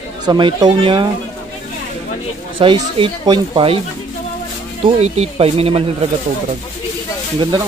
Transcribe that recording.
Sa may toe niya, size 8.5, 2885, minimal heel drag at toe drag. Ang ganda ng